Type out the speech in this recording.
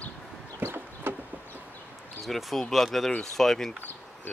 It's got a full black leather with 5-inch.